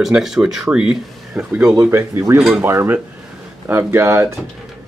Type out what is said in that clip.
Next to a tree, and if we go look back at the real environment, I've got